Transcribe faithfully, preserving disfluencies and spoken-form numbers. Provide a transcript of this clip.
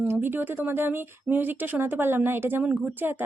ভিডিওতে তোমাদের আমি মিউজিকটা শোনাতে পারলাম না, এটা যেমন ঘুরছে আর।